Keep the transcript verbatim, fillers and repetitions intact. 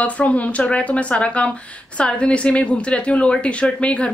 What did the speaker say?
Work from home चल रहा है तो मैं सारा काम सारे दिन इसी में ही घूमती रहती हूँ, lower T shirt में ही घर।